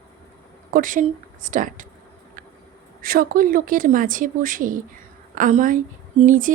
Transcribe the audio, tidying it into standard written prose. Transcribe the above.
Quotation start. সকল লোকের মাঝে বসে আমায় নিজে।